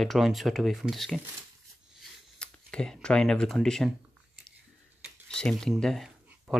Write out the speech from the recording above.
Drawing sweat away from the skin. Okay, dry in every condition. Same thing there.